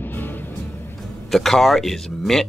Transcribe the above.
The car is mint